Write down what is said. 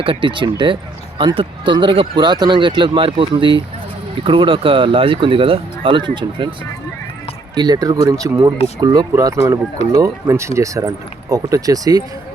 కట్టించింటే అంత తొందరగా పురాతనంగా ఎట్లా మారిపోతుంది? ఇక్కడ కూడా ఒక లాజిక్ ఉంది కదా, ఆలోచించండి ఫ్రెండ్స్. ఈ లెటర్ గురించి 3 బుక్కుల్లో, పురాతనమైన బుక్కుల్లో మెన్షన్ చేశారంట. ఒకటి వచ్చేసి